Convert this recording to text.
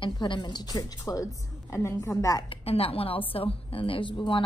and put them into church clothes and then come back. And that one also. And there's one.